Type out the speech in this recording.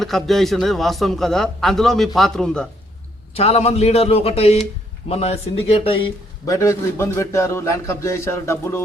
కబ్జా చేసి అనేది వాస్తవం కదా, అందులో మీ పాత్ర ఉందా? చాలా మంది లీడర్లు ఒకటై మన సిండికేట్ అయ్యి బయట వ్యక్తులు ఇబ్బంది పెట్టారు, ల్యాండ్ కబ్జా చేశారు, డబ్బులు.